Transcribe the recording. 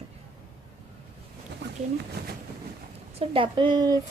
ఓకేనా? So double.